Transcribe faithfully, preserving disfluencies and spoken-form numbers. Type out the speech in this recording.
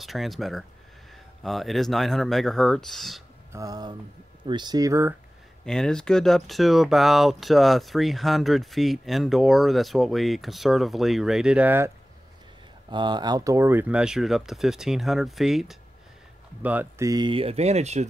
Transmitter. Uh, it is nine hundred megahertz um, receiver, and is good up to about uh, three hundred feet indoor. That's what we conservatively rated at. Uh, outdoor, we've measured it up to fifteen hundred feet. But the advantage of